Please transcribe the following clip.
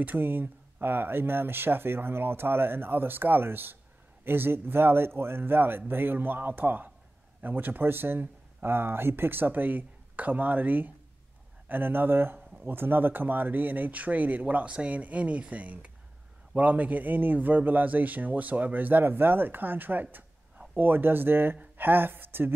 Between Imam Shafi'i rahimahullah ta'ala and other scholars. Is it valid or invalid? Bay al-mu'ata, in which a person, he picks up a commodity and another with another commodity, and they trade it without saying anything, without making any verbalization whatsoever. Is that a valid contract, or does there have to